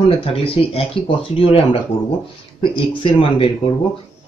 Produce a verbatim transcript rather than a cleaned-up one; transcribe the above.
ধরনের থাকলে সেই একই প্রসিডিওরে আমরা করব। তো এক্স এর মান বের করব।